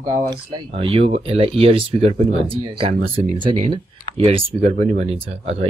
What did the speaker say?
आवाजलाई। यो यसलाई year speaker पनि भन्छ, कानमा सुनिन्छ नि हैन, इयर स्पिकर पनि भनिन्छ अथवा।